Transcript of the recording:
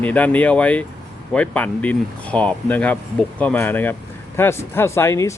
นี่ด้านนี้เอาไว้ปั่นดินขอบนะครับ บุกเข้ามานะครับ ถ้าไซส์นี้